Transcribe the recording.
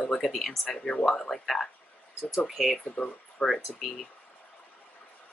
Look at the inside of your wallet like that. So it's okay for it to be.